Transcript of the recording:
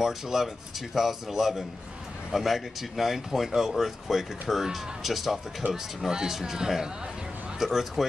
March 11th, 2011, a magnitude 9.0 earthquake occurred just off the coast of northeastern Japan. The earthquake